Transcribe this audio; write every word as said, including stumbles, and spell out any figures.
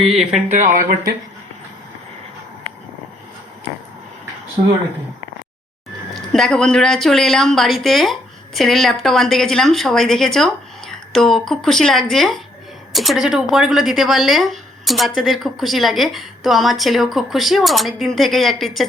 এই এফএনটা আরেকবার টেপ, শুধু ওটা টেপ। দেখো বন্ধুরা, চলে এলাম বাড়িতে। ছেলের ল্যাপটপ আনতে গেছিলাম, সবাই দেখেছো তো। খুব খুশি লাগছে, এই ছোটো ছোটো উপহারগুলো দিতে পারলে বাচ্চাদের খুব খুশি লাগে। তো আমার ছেলেও খুব খুশি, ওর অনেক দিন থেকেই একটা ইচ্ছা।